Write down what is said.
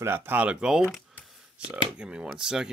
For that pot of gold. So give me 1 second.